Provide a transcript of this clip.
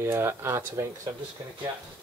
Out of ink, so I'm just going to get